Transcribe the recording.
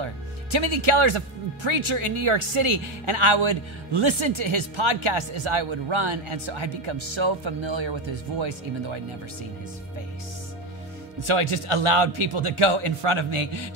Timothy Keller is a preacher in New York City, and I would listen to his podcast as I would run, and so I'd become so familiar with his voice, even though I'd never seen his face. And so I just allowed people to go in front of me.